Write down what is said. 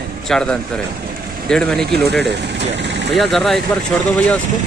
4 दांत पर है, 1.5 महीने की लोडेड है। भैया ज़रा एक बार छोड़ दो भैया उसको।